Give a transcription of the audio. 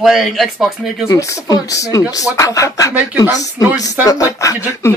Playing Xbox niggas, what the fuck, nigga? What the fuck you making noise sound like you jerking?